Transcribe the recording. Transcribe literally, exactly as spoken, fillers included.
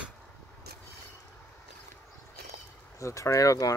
There's a tornado going.